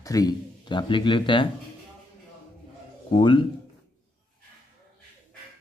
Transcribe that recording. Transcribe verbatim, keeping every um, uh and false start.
Three. तो आप लिख लेते हैं कुल।